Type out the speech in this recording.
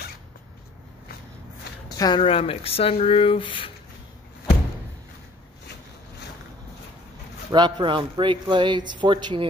Panoramic sunroof. Wraparound brake lights, 14